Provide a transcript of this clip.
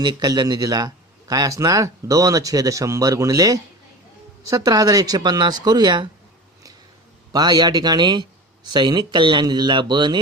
कल्याण निधीला काय असणार? 2/100 गुणिले 17,150 करूया. पहा, या ठिकाणी सैनिक कल्याण निधीला बने.